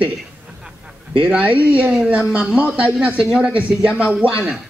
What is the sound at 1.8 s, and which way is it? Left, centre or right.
A man's voice, centre.